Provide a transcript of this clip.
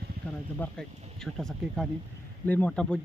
करायचं बारका एक छोटासा केक आणि लय मोठा.